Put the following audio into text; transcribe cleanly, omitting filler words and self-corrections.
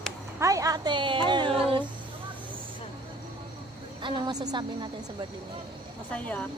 Hi, ate! Hello! Anong masasabi natin sa birthday niya? Masaya.